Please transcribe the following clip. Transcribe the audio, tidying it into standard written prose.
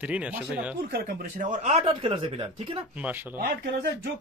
माशाल्लाह, cool colour combination है और 8-8 कलर है बिलाल, ठीक है ना? माशाल्लाह। 8 कलर है जो।